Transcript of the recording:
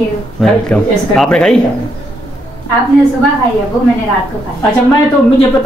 Welcome. आपने खाई? आपने सुबह खाई है, वो मैंने रात को खाई। अच्छा, मैं तो मुझे पता।